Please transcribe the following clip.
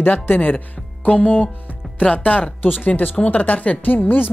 Tener, cómo tratar tus clientes, cómo tratarte a ti mismo.